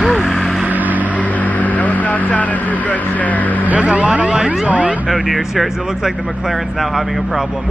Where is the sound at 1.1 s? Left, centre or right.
Left.